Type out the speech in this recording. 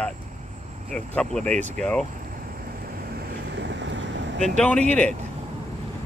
A couple of days ago, then don't eat it.